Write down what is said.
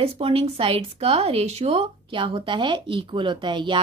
Corresponding sides का ratio क्या होता है, इक्वल होता है। या।